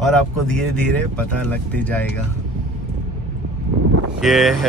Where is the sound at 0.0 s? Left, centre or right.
Centre.